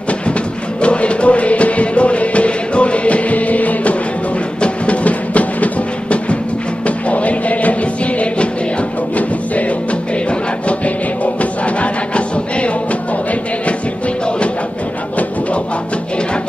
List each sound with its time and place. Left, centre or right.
0.7 s music: left